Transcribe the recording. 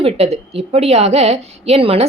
விட்டது. இப்படியாக என் மனச.